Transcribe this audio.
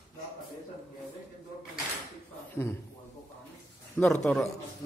Nawr tawh rawh.